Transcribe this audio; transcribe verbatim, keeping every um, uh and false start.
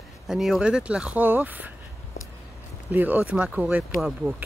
אני יורדת לחוף לראות מה קורה פה הבוקר.